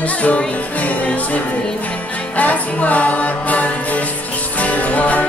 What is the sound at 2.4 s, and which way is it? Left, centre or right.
Music, left.